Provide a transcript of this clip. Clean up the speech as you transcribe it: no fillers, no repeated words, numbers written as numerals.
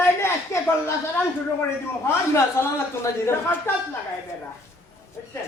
তাইলে আজকে গল্লা চালান শুরু করে দিব, হয়? না, চালান লাগতো না, দিলাম। সকাল লাগাই বেড়া। বুঝছেন?